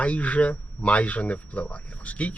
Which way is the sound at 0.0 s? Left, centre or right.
Left.